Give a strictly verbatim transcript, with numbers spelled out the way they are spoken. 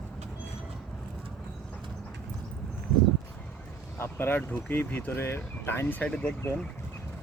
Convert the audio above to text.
আপনারা ঢুকেই ভিতরে ডাইন সাইডে দেখবেন।